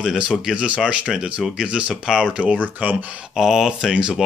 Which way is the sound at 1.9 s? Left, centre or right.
Centre.